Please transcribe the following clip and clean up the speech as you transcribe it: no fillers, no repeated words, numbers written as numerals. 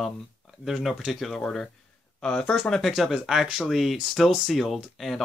There's no particular order. The first one I picked up is actually still sealed, and